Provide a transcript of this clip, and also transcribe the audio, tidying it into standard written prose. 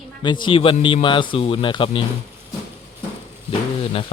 แม่ชีวันนี้มาศูนย์นะครับนี่ เด้อนะครับ